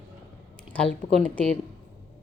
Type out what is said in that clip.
కలుపుకొని.